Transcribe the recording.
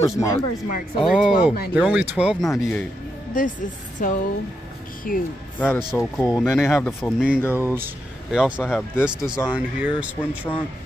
Member's Mark. So they're $12.98. They're only $12.98. This is so cute. That is so cool. And then they have the flamingos. They also have this design here, swim trunk.